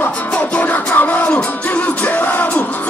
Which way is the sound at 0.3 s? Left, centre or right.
Left.